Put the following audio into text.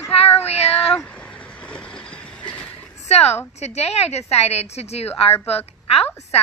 Power wheel. So today I decided to do our book outside.